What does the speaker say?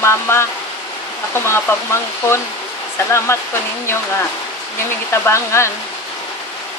Mama, ako mga pagmangkon. Salamat ko ninyo nga inyo ming gitabangan.